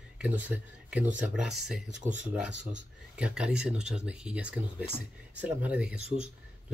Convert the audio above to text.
Que nos abrace con sus brazos, que acaricie nuestras mejillas, que nos bese. Esa es la madre de Jesús.